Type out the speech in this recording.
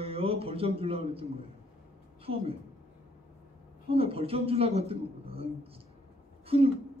거예요? 벌점 주려고 그랬던 거예요? 처음에 벌점 주려고 했던 거거든. 훈.